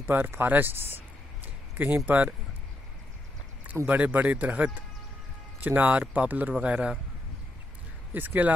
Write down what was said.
पर फॉरेस्ट्स, कहीं पर बड़े बड़े दरख्त, चिनार, पॉपुलर वगैरह। इसके अलावा।